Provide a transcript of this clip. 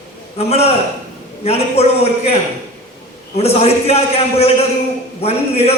ഞാനിപ്പോഴും ഓർക്കുകയാണ്, നമ്മുടെ സാഹിത്യ ക്യാമ്പുകളുടെ ഒരു വൻ നിര.